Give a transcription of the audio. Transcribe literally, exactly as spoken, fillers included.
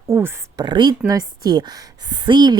У спритності, силі.